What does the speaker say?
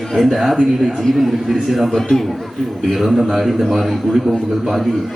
എന്റെ ആദിലയുടെ ജീവൻ നിനക്ക് തിരിച്ചു തരാൻ പറ്റൂ. പിറന്ന നാടിന്റെ മാറിൽ കുഴിബോംബുകൾ പാകി.